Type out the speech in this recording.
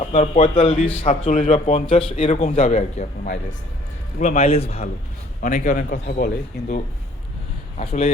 আপনার 45, 47 বা 50 এরকম যাবে আর কি আপনার মাইলেজ। এগুলো মাইলেজ ভালো, অনেকে অনেক কথা বলে, কিন্তু আসলে।